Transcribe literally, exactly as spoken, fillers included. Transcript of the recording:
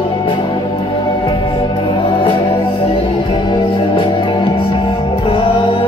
(no speech)